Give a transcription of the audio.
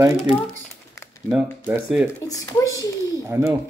Thank you. Box? No, that's it. It's squishy. I know.